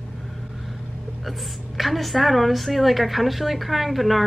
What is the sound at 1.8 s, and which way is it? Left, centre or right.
A woman's voice, centre.